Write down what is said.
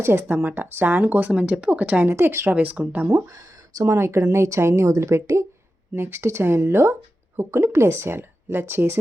చేస్తామన్నమాట. దానికోసం అని చెప్పి ఒక చైన్ అయితే ఎక్స్ట్రా వేసుకుంటాము. సో మనం ఇక్కడ ఉన్న ఈ చైన్ని వదిలిపెట్టి నెక్స్ట్ చైన్లో హుక్ని ప్లేస్ చేయాలి. ఇలా చేసిన.